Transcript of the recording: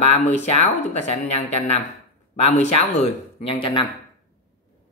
36 chúng ta sẽ nhân cho 5, 36 người nhân cho 5.